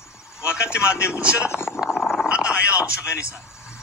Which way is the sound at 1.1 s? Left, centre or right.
Centre.